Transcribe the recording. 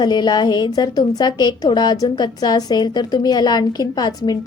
झालेला आहे. जर तुमचा केक थोडा अजून कच्चा असेल तर तुम्ही याला आणखीन 5 मिनिटं.